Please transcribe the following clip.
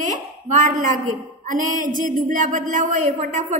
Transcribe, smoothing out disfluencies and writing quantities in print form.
વાર લાગે અને જે દુબળા પતલા હોય એ ફટાફટ.